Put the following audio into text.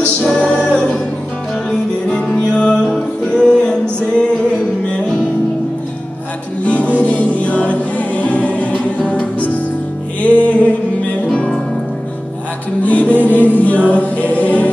Shadow, I leave it in your hands, amen. I can leave it in your hands, amen. I can leave it in your hands.